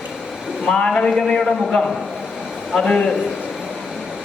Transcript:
മാനവികതയുടെ മുഖം അത്.